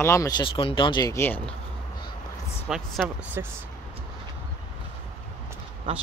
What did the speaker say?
Alarm is just going dodgy again. It's like 7, 6. That's